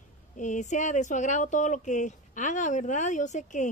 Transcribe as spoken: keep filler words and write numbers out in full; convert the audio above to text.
eh, sea de su agrado todo lo que haga, ¿verdad? Yo sé que